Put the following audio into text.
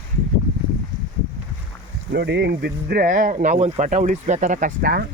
ನೋಡಿ, ಹಿಂಗೆ ಬಿದ್ದರೆ ನಾವು ಒಂದು ಪಟ ಉಳಿಸ್ಬೇಕಾದ್ರೆ ಕಷ್ಟ.